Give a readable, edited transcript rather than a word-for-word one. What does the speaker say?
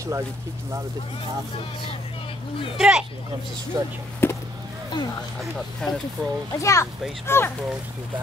Specialize in teaching a lot of different athletes. When it comes to stretching. I taught tennis pros, baseball pros, to